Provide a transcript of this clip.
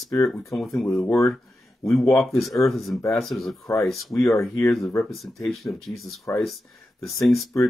Spirit. We come with him with the word. We walk this earth as ambassadors of Christ. We are here as the representation of Jesus Christ, the same Spirit.